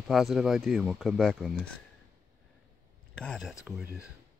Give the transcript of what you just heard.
Positive ID and we'll come back on this. God, that's gorgeous.